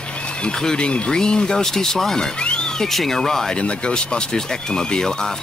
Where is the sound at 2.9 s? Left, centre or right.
Centre.